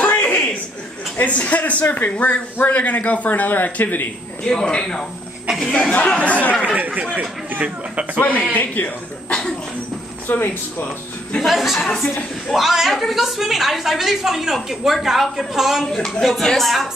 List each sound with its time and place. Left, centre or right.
0.1 s chuckle: left
1.1 s speech: left
4.5 s speech: centre
6.7 s speech: right
8.2 s speech: left
9.3 s speech: centre
10.2 s speech: left
11.4 s a woman's voice: centre
15.8 s a woman's voice: centre